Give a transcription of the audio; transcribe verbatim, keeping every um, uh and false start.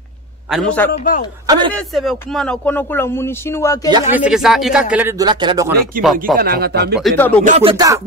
Ani Musa. Cɛkɔrɔbaw, an bɛ sɛbɛ kuma na kɔnɔko la mun ni siniwa kɛ. I hakili sigi sa, i ka kɛlɛ de donna kɛlɛ dɔ kɔnɔ. Ne k'i ma k'i ka na an ka taa, an bɛ I t'a dɔn ko N'aw tɛ taa.